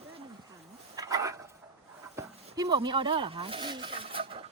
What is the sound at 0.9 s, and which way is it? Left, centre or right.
Dog, centre.